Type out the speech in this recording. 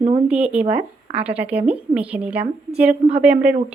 নুন দিয়ে এবার আটাটাকে আমি মেখে নিলাম। যেরকমভাবে আমরা রুটি।